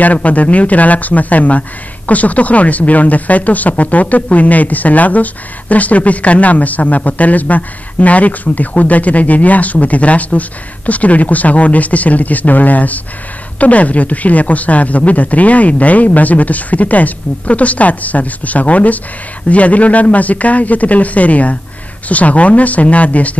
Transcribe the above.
Γιάννα Παπαντονίου και να αλλάξουμε θέμα. 28 χρόνια συμπληρώνονται φέτος από τότε που οι νέοι της Ελλάδος δραστηριοποιήθηκαν άμεσα με αποτέλεσμα να ρίξουν τη Χούντα και να εγκαινιάσουν με τη δράση τους τους κοινωνικούς αγώνες της ελληνικής νεολαίας. Τον Νοέμβριο του 1973 οι νέοι μαζί με τους φοιτητές που πρωτοστάτησαν στους αγώνες διαδήλωναν μαζικά για την ελευθερία. Στους αγώνες ενάντια στη